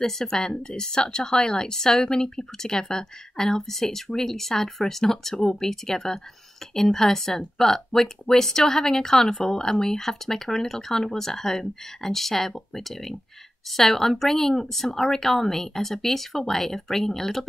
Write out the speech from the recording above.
this event. It's such a highlight, so many people together, and obviously it's really sad for us not to all be together in person, but we're still having a carnival and we have to make our own little carnivals at home and share what we're doing. So I'm bringing some origami as a beautiful way of bringing a little